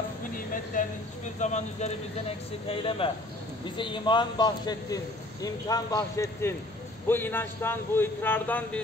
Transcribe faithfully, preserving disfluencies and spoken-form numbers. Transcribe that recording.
Bu nimetlerini hiçbir zaman üzerimizden eksik eyleme. Bize iman bahşettin, imkan bahşettin. Bu inançtan, bu ikrardan.